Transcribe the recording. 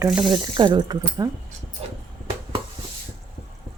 നമുക്ക് കടുക് ഇട്ട് കൊടുക്കാം.